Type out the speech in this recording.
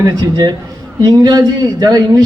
জেনেছি যে ইংরাজি যারা ইংলিশ।